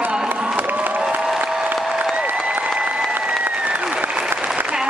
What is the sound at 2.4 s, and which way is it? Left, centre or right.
Applause, right.